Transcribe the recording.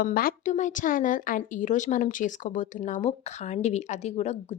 Back to my channel. And ఈరోజు మనం చేసుకోబోతున్నాము ఖాండివి, అది కూడా.